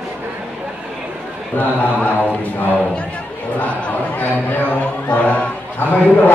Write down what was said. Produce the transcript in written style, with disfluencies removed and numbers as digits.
ราชบ้านเราถิ่นเราโคราชขอนแก่นแล้วหมดแล้วทำให้ทุกจังหวัด